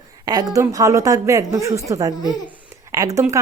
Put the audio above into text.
একদম ভালো থাকবে, একদম সুস্থ থাকবে, একদম।